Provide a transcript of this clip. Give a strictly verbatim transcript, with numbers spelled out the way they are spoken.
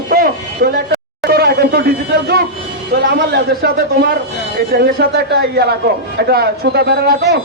তো তাহলে একটা করো, এখন তো ডিজিটাল যুগ, তাহলে আমার লেজের সাথে তোমার এই ঠ্যাঙের সাথে একটা ইয়ে রাখো, একটা সুতা বেড়ে রাখো।